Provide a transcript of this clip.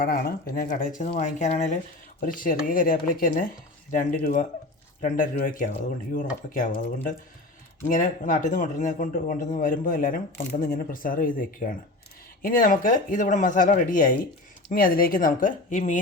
പാടാണ്. പിന്നെ കടയിൽ ചെന്ന് വാങ്ങിക്കാനാണെങ്കിൽ ഒരു ചെറിയ കരിയാപ്പിലയ്ക്ക് തന്നെ 2 രൂപ 2.5 രൂപയ്ക്കാവും. അതുകൊണ്ട് യൂറോ ഒക്കെ ആവും. അതുകൊണ്ട് ഇങ്ങനെ നാട്ടിൽ നിന്ന് കൊണ്ടുവരുന്ന കൊണ്ടുവന്ന് വരുമ്പോൾ എല്ലാവരും കൊണ്ടുവന്ന് ഇങ്ങനെ പ്രിസർവ് ചെയ്ത് വെക്കുകയാണ്. ഇനി നമുക്ക് ഇതിവിടെ മസാല റെഡിയായി. ഇനി അതിലേക്ക് നമുക്ക് ഈ മീൻ.